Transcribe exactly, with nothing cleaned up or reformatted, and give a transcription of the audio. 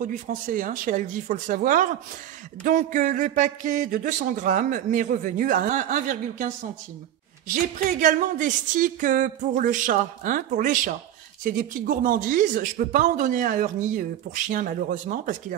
Produits français, hein, chez Aldi, il faut le savoir. Donc euh, le paquet de deux cents grammes m'est revenu à un virgule quinze centimes. J'ai pris également des sticks pour le chat, hein, pour les chats. C'est des petites gourmandises. Je peux pas en donner à Ernie pour chien malheureusement parce qu'il a